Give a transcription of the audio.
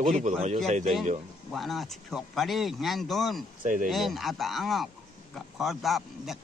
Gudu pudo ma jo sai dai jo. Wana phok pari nyan don. Sai dai jo. En ata anga khordap.